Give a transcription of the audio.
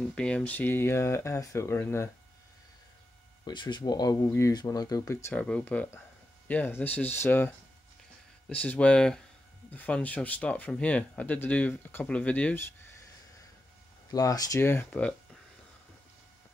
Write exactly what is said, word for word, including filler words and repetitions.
B M C uh, air filter in there, which was what I will use when I go big turbo. But yeah, this is uh, this is where the fun shall start from here. I did do a couple of videos last year, but